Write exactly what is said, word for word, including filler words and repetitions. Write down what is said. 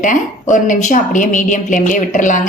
ஒரு நிமிஷம் அப்படியே மீடியம் ஃப்ளேம்லேயே விட்டுறலாங்க.